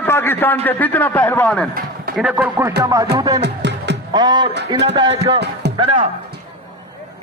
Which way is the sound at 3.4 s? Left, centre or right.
Right.